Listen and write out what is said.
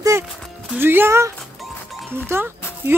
Rüya. Burada.